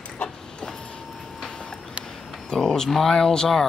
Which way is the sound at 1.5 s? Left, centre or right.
Left.